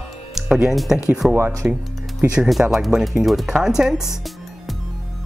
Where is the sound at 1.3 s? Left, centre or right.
Right.